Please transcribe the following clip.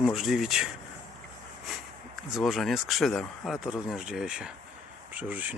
Umożliwić złożenie skrzydeł, ale to również dzieje się przy użyciu.